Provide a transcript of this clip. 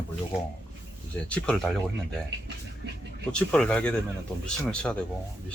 보려고 이제 지퍼를 달려고 했는데, 또 지퍼를 달게 되면 또 미싱을 쳐야 되고.